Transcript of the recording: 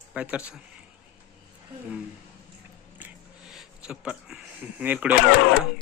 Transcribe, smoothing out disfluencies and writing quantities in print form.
ಬಾಯ್ ತೋರ್ಸು. ಸೂಪರ್. ನೀರು ಕುಡಿಯೋದು.